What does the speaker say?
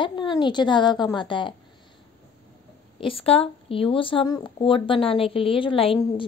ना नीचे धागा कम आता है। इसका यूज़ हम कोट बनाने के लिए जो लाइन।